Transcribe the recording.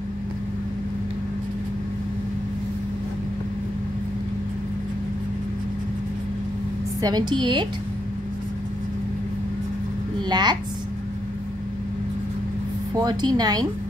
78 lakhs 49.